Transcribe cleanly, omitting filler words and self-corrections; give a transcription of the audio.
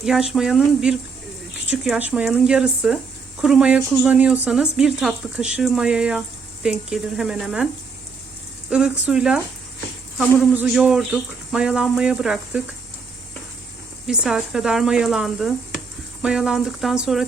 Yaş mayanın bir küçük yaş mayanın yarısı, kuru maya kullanıyorsanız bir tatlı kaşığı mayaya denk gelir hemen hemen. Ilık suyla hamurumuzu yoğurduk, mayalanmaya bıraktık. Bir saat kadar mayalandı. Mayalandıktan sonra